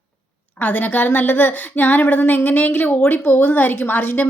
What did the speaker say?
അതിനേക്കാളും നല്ലത് ഞാനിവിടെ നിന്ന് എങ്ങനെയെങ്കിലും ഓടിപ്പോകുന്നതായിരിക്കും. അർജുന്റെ.